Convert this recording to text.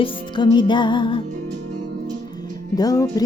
Wszystko mi da. Dobry.